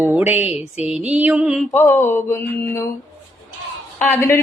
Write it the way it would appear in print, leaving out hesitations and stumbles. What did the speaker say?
കൂടെ ശനിയും പോകുന്നു. അതിനൊരു.